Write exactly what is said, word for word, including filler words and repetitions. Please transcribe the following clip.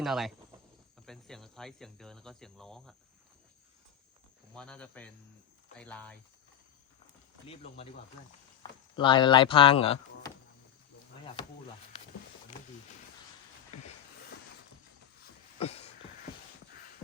อะไร มันเป็นเสียงคล้ายๆเสียงเดินแล้วก็เสียงร้องอ่ะ ผมว่าน่าจะเป็นไอไลน์รีบลงมาดีกว่าเพื่อน ลายลายพรางเหรอ ไม่อยากพูดว่ะ มันไม่ดี